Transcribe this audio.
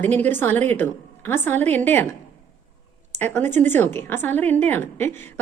അതിന് എനിക്കൊരു സാലറി കിട്ടുന്നു. ആ സാലറി എന്റെയാണ്. ഒന്ന് ചിന്തിച്ച് നോക്കി, ആ സാലറി എന്റെയാണ്.